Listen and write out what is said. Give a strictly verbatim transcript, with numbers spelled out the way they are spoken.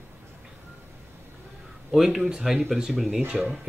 Owing to its highly perishable nature,